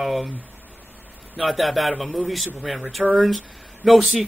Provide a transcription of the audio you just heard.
Not that bad of a movie. Superman Returns. No.